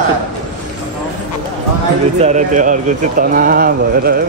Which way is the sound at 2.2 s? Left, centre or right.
Right.